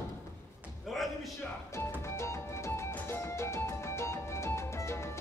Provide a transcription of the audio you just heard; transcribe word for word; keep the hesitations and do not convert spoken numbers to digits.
Давай меча!